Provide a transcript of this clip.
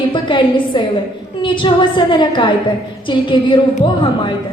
Пекельні сили. Нічого ся не лякайте, тільки віру в Бога майте.